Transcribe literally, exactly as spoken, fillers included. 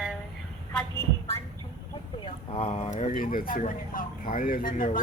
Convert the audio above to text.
자기 많이 준비했대요. 아, 여기 이제 지금 다 알려주려고.